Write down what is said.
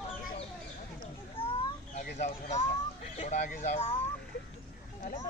आगे जाओ, थोड़ा सा, थोड़ा आगे जाओ।